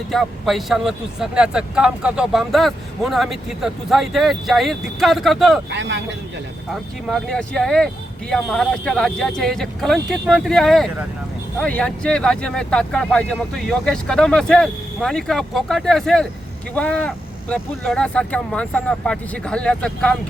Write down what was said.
त्या पैशांवर तू जगण्याचं काम करतो बामदास, म्हणून आम्ही तिथं तुझा इथे जाहीर धिक्कार करतो. काय मागणी तुमच्या आता? आमची मागणी अशी आहे की या महाराष्ट्र राज्याचे हे जे कलंकित मंत्री आहे यांचे राजीनामे तात्काळ पाहिजे. मग तो योगेश कदम असेल, माणिकराव कोकाटे असेल किंवा प्रफुल्ल लोढासारख्या माणसांना पाठीशी घालण्याचं काम.